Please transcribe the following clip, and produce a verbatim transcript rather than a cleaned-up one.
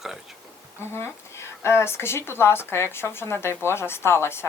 Угу. Скажіть, будь ласка, якщо вже, не дай Боже, сталася